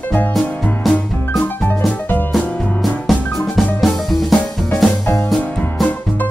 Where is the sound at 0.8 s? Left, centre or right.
Centre.